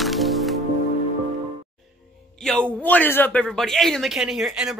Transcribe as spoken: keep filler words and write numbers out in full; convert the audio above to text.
Yo, what is up, everybody? Aiden McKenna here, and I'm